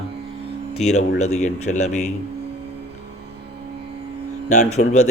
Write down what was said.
தீர உள்ளது என் செல்லமே. நான் சொல்வதை.